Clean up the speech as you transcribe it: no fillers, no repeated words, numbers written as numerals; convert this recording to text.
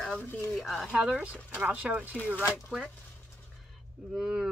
Of the Heathers, and I'll show it to you right quick.